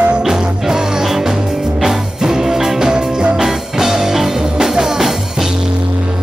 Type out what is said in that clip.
You will get your body.